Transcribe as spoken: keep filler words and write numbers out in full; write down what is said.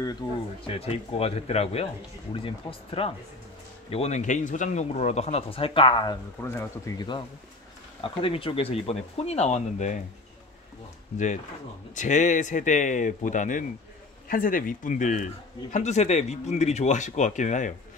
도 이제 재입고가 됐더라고요. 오리진 퍼스트랑 요거는 개인 소장용으로라도 하나 더 살까 그런 생각도 들기도 하고. 아카데미 쪽에서 이번에 폰이 나왔는데 이제 제 세대보다는 한 세대 윗분들, 한두 세대 윗분들이 좋아하실 것 같기는 해요.